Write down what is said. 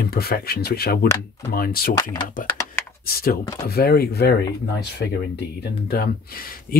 Imperfections which I wouldn't mind sorting out, but still a very, very nice figure indeed. And